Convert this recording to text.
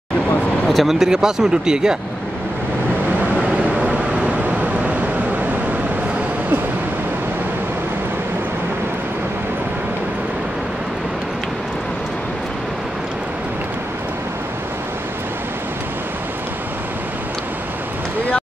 अच्छा, मंदिर के पास में ड्यूटी है क्या?